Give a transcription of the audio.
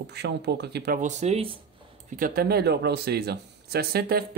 Vou puxar um pouco aqui para vocês. Fica até melhor para vocês, ó. 60